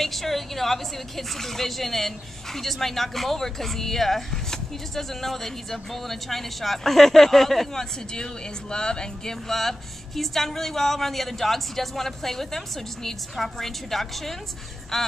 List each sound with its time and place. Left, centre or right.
0.0 s a woman's voice: centre
8.1 s a woman's voice: centre